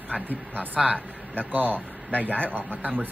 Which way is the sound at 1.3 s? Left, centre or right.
Right.